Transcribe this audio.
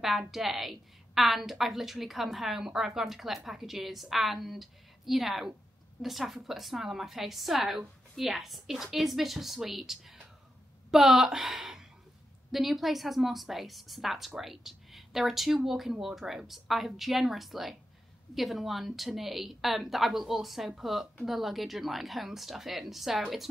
Bad day and I've literally come home or I've gone to collect packages and, you know, the staff have put a smile on my face. So yes, it is bittersweet, but the new place has more space, so that's great. There are two walk-in wardrobes. I have generously given one to Nii that I will also put the luggage and like home stuff in. So it's